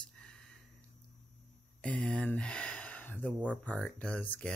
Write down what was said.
And the war part does get